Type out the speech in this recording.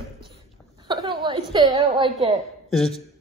I don't like it. I don't like it. Is it?